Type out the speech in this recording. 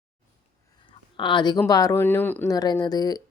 ആദിക്കും പാറുവിനും എന്ന് പറയുന്നത്.